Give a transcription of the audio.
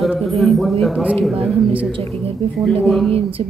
कर रहे हैं कुवैत। उसके बाद हमने सोचा कि घर पे फ़ोन लगाएंगे, इनसे।